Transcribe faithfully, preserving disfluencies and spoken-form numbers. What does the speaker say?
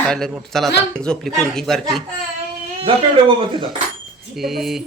काढलं मोठं. चला आता झोपली पोरगी बारकी. जा पिवड्या बाबा तिथं. ती.